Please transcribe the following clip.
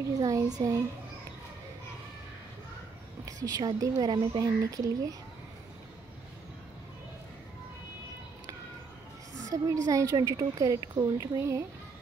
Designs हैं किसी शादी वगैरह में पहनने के लिए। सभी design 22 carat gold में है।